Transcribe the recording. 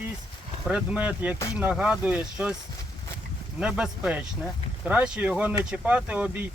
Предмет, який нагадує щось небезпечне, краще його не чіпати, обійти.